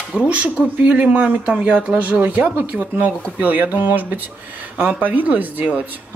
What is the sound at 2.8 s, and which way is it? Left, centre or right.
Speech, right.